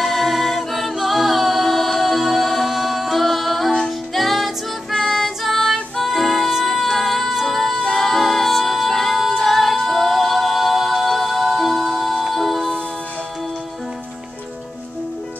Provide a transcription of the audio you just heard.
Forevermore. That's what friends are for. That's what friends are for.